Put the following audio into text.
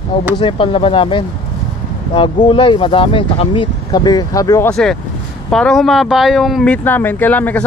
Naubos na yung panlaban namin. Gulay, madami, tsaka meat. Sabi ko kasi, para humaba yung meat namin, kailangan may kasama.